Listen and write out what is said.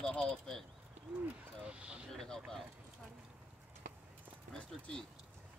The Hall of Fame. So I'm here to help out. Mr. T.